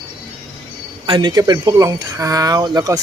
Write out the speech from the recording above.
อันนี้ก็เป็นพวกรองเท้าแล้วก็